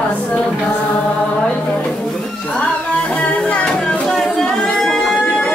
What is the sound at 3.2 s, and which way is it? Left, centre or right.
Music, left.